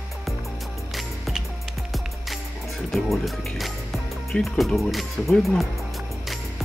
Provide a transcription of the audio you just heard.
Це доволі таки чітко, доволі все видно.